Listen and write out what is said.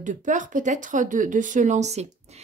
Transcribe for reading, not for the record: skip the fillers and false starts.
peur peut-être de se lancer.